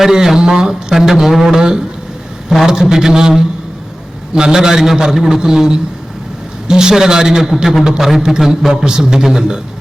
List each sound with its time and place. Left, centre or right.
0.0 s a man's voice: centre